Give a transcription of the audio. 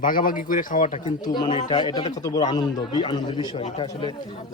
ভাগাভাগি করে খাওয়াটা কিন্তু মানে এটাতে কত বড় আনন্দের বিষয় এটা আসলে।